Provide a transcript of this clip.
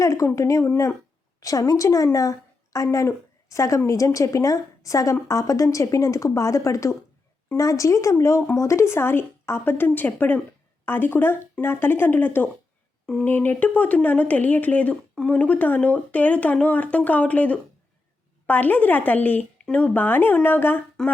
మాట్లాడుకుంటూనే ఉన్నాం. క్షమించు నాన్న అన్నాను, సగం నిజం చెప్పినా సగం అబద్ధం చెప్పినందుకు బాధపడుతూ. నా జీవితంలో మొదటిసారి అబద్ధం చెప్పడం, అది కూడా నా తల్లిదండ్రులతో. నేనెట్టుపోతున్నానో తెలియట్లేదు. మునుగుతానో తేలుతానో అర్థం కావట్లేదు. పర్లేదురా తల్లి, నువ్వు బాగానే ఉన్నావుగా. మా